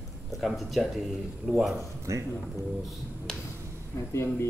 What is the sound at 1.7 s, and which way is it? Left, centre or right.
Speech, right.